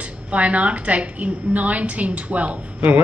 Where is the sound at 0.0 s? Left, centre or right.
Right.